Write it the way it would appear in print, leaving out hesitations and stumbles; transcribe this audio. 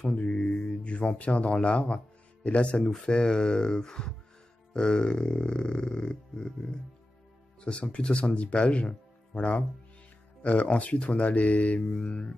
Du vampire dans l'art. Et là, ça nous fait plus de 70 pages. Voilà. Ensuite, on a les.